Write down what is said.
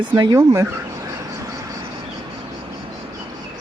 Знайомих.